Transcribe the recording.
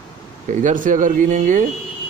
तो इधर से अगर गिनेंगे।